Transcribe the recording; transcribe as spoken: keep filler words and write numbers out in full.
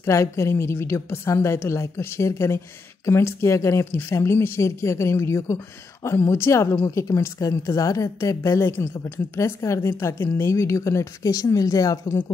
Subscribe करें, मेरी video पसंद आए तो लाइक और शेयर करें, कमेंट्स किया करें, अपनी फैमिली में शेयर किया करें वीडियो को। और मुझे आप लोगों के कमेंट्स का इंतज़ार रहता है। बेल आइकन का बटन प्रेस कर दें ताकि नई वीडियो का नोटिफिकेशन मिल जाए आप लोगों को।